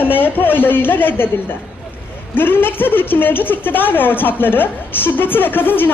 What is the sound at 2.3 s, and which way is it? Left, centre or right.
A woman's voice, left.